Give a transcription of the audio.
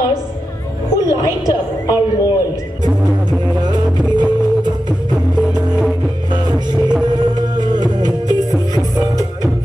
Who light up our world.